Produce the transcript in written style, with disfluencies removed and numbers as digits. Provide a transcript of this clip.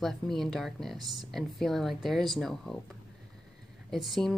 Left me in darkness and feeling like there is no hope. It seems